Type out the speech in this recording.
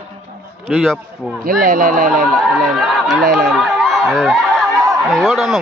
ಅಯ್ಯಪ್ಪು. ಇಲ್ಲ ಇಲ್ಲ ಇಲ್ಲ ಇಲ್ಲ ಇಲ್ಲ ಇಲ್ಲ ಇಲ್ಲ ಇಲ್ಲ ಇಲ್ಲ ಇಲ್ಲ. ಏ, ಓಡೋಣ.